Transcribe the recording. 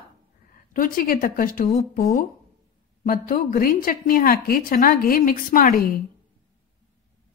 ರುಚಿಗೆ ತಕ್ಕಷ್ಟು ಉಪ್ಪು ಮತ್ತು ಗ್ರೀನ್ ಚಟ್ನಿ ಹಾಕಿ ಚೆನ್ನಾಗಿ ಮಿಕ್ಸ್ ಮಾಡಿ.